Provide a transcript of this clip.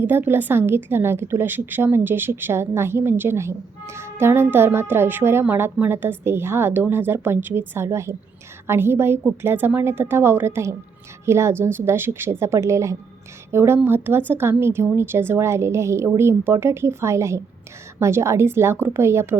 एकदा तुला सांगितलं ना की तुला शिक्षा म्हणजे शिक्षा, नाही म्हणजे नाही. त्यानंतर मात्र ऐश्वर्या मनात म्हणत असते, ह्या 2025 चालू आहे आणि ही बाई कुठल्या जमान्यात आता वावरत आहे, हिला अजूनसुद्धा शिक्षेचा पडलेला आहे. एवढं महत्त्वाचं काम मी घेऊन हिच्याजवळ आलेले आहे, एवढी इम्पॉर्टंट ही फाईल आहे. माझे 2.5 लाख रुपये या.